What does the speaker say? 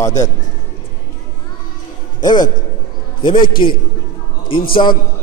İbadet. Evet, demek ki insan